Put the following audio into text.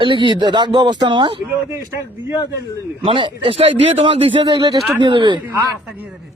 এলে কি দাগ দেওয়া অবস্থা নয়? মানে স্ট্রাইক দিয়ে তোমাকে দিছে যে এগুলো টেস্ট নিয়ে যাবে।